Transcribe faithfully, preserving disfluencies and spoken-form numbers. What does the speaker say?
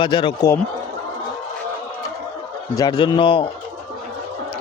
বাজারও কম, যার জন্য।